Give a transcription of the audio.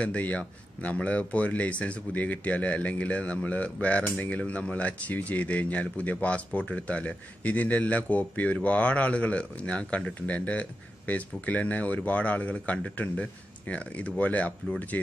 എന്ത് ചെയ്യാം, നമ്മളിപ്പോൾ ഒരു ലൈസൻസ് പുതിയ കിട്ടിയാൽ, അല്ലെങ്കിൽ നമ്മൾ വേറെ എന്തെങ്കിലും നമ്മൾ അച്ചീവ് ചെയ്ത് കഴിഞ്ഞാൽ, പുതിയ പാസ്പോർട്ട് എടുത്താൽ, ഇതിന്റെ എല്ലാ കോപ്പി ഒരുപാട് ആളുകൾ ഞാൻ കണ്ടിട്ടുണ്ട്. എന്റെ ഫേസ്ബുക്കിൽ തന്നെ ഒരുപാട് ആളുകൾ കണ്ടിട്ടുണ്ട് ഇതുപോലെ അപ്ലോഡ് ചെയ്ത്.